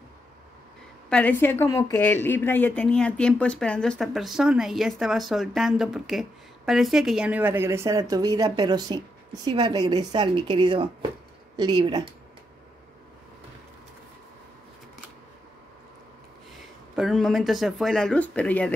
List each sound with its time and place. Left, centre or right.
1.1 s a woman's voice: centre
16.5 s speech: centre